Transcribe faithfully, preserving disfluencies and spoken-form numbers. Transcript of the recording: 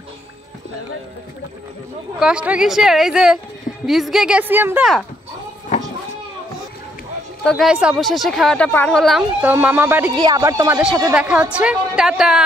কষ্ট কিসের, এই যে ভিজগে গেছি আমরা। তো গাইস অবশেষে খাওয়াটা পার হলাম। তো মামা বাড়ি গিয়ে আবার তোমাদের সাথে দেখা হচ্ছে। টাটা।